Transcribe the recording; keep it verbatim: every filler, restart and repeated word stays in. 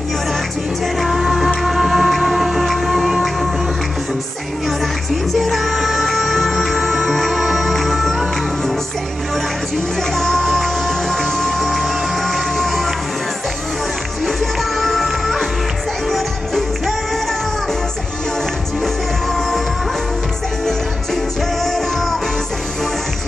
Señora Chichera, señora Chichera, señora Chichera, señora Chichera, señora Chichera, señora Chichera, señora Chichera, señora.